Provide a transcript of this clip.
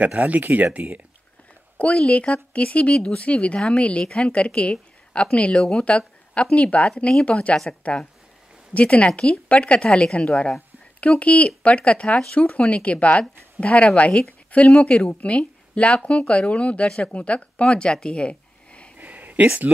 कथा लिखी जाती है। कोई लेखक किसी भी दूसरी विधा में लेखन करके अपने लोगों तक अपनी बात नहीं पहुंचा सकता जितना कि पटकथा लेखन द्वारा, क्योंकि पटकथा शूट होने के बाद धारावाहिक फिल्मों के रूप में लाखों करोड़ों दर्शकों तक पहुंच जाती है। इस।